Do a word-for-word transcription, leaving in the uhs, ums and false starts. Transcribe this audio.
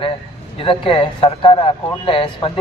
ಇದಕ್ಕೆ ಸರ್ಕಾರ ಕೂಡಲೇ ಸ್ಪಂದಿಸಿ.